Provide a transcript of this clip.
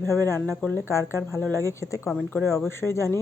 এভাবে রান্না করলে কার কার ভালো লাগে খেতে কমেন্ট করে অবশ্যই জানিও।